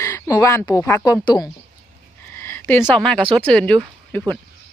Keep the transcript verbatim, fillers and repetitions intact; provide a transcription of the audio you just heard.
เมื่อวานปลูกผักกวางตุ้ง ตื่นเช้ามาก็สดชื่นอยู่อยู่พุ่น.